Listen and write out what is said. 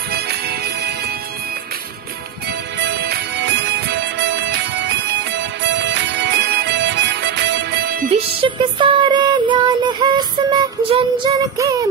विश्व के सारे ज्ञान है इसमें, जन जन के।